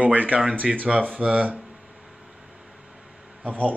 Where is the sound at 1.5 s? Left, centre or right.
Centre.